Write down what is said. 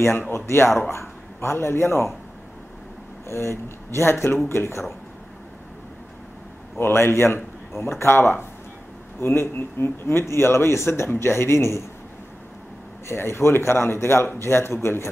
Oo diyaar u ah, bahal leelyan oo jihaadka lagu geli karo oo laylyan oo markaaba mid iyo laba iyo saddex mujaahidiinihi ay fooli karaan oy dagaal jihaadka ku geli karaan.